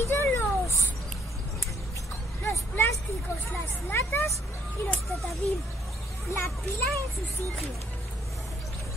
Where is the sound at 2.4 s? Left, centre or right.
Left.